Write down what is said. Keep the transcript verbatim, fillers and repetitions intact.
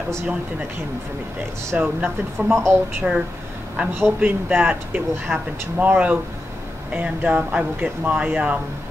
Was the only thing that came in for me today. So nothing for my altar. I'm hoping that it will happen tomorrow, and um, I will get my um,